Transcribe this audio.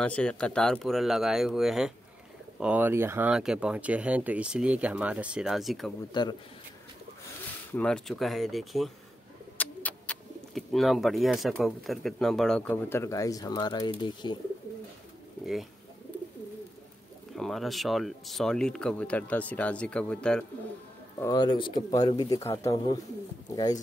से कतार पूरा लगाए हुए हैं और यहाँ आके पहुँचे हैं, तो इसलिए कि हमारा सिराजी कबूतर मर चुका है। देखिए कितना बढ़िया सा कबूतर, कितना बड़ा कबूतर गाइस हमारा। ये देखिए, ये हमारा सॉलिड कबूतर था, सिराजी कबूतर। और उसके पर भी दिखाता हूँ गाइस।